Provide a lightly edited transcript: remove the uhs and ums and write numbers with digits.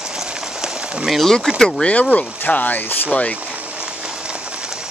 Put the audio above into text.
I mean, look at the railroad ties, like.